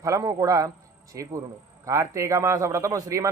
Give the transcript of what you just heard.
ఫలము కూడా చేకూరును. కార్తీక మాస వ్రతము.